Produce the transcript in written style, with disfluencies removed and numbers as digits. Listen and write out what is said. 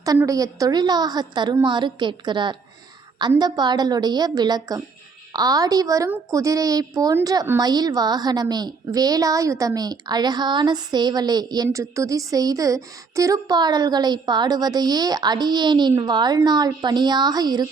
தன்னுடைய தொழிலாக தருமாறு கேட்கிறார். அந்த பாடலுடைய விளக்கம்: ஆடி வரும் குதிரையைப் போன்ற மயில் வாகனமே, வேலாயுதமே, அழகான சேவலே என்று துதி செய்து திருப்பாடல்களை பாடுவதையே அடியேனின் வாழ்நாள் பணியாக.